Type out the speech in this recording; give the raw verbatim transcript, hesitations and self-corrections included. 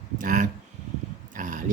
นะ อ่า